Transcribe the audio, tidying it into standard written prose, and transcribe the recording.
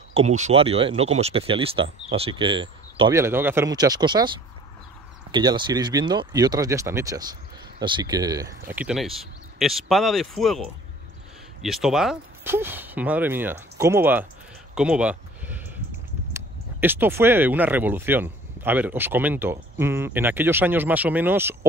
Como usuario, ¿eh? No como especialista. Así que todavía le tengo que hacer muchas cosas que ya las iréis viendo y otras ya están hechas. Así que aquí tenéis. Espada de fuego. Y esto va... ¡Puf! Madre mía, ¿cómo va? ¿Cómo va? Esto fue una revolución. A ver, os comento. En aquellos años más o menos,